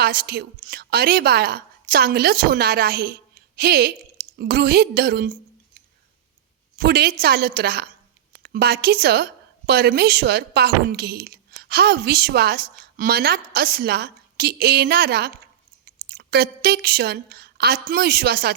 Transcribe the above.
ठेव. अरे बाळा, चांगलंच होणार आहे हे गृहीत धरून पुढे चालत राहा. बाकीचं परमेश्वर पाहून घेईल. हा विश्वास मनात असला की येणारा प्रत्येक क्षण आत्मविश्वासाचा.